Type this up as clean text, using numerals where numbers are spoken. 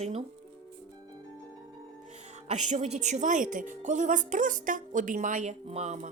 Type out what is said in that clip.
А що ви відчуваєте, коли вас просто обіймає мама?